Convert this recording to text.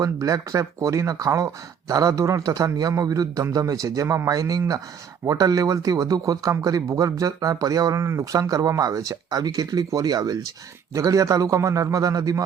Black trap કોરીના ખાણો ધારાધોરણ તથા નિયમો વિરુદ્ધ ધમધમે છે, જેમાં માઇનિંગના વોટર લેવલથી વધુ ખોદકામ કરી ભૂગર્ભ જળ પર્યાવરણને નુકસાન કરવામાં આવે છે. આવી કેટલીક ક્વોરી આવેલ છે. ઝઘડિયા તાલુકામાં નર્મદા નદીમાં.